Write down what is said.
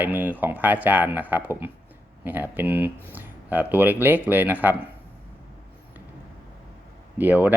มือของพระอาจารย์นะครับผม นี่ฮะเป็น ตัวเล็กๆเลยนะครับ เดี๋ยว